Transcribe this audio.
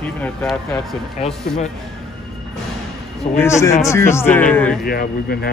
Even at that, that's an estimate. So we've been They said having some delivery. Tuesday. Yeah, we've been having.